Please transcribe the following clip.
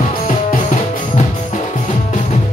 (no speech)